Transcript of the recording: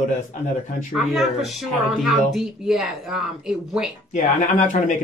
to another country? I'm not for sure on how deep, it went. Yeah, and I'm not trying to make